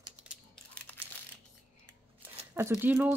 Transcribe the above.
Also die Lose.